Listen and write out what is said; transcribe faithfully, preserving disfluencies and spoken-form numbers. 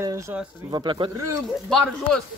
Jos. V-a plăcut? R, bar jos.